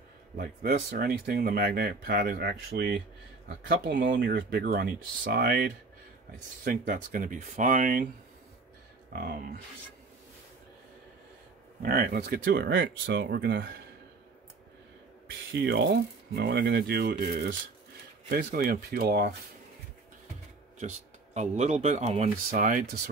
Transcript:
like this or anything. The magnetic pad is actually a couple millimeters bigger on each side. I think that's going to be fine. All right, let's get to it, right? So we're going to peel. Now what I'm going to do is basically going to peel off just a little bit on one side to sort